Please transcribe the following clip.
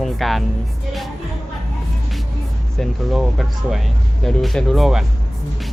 ครงการ เซนทูโรก็สวย เดี๋ยวดูเซนทูโรก่อน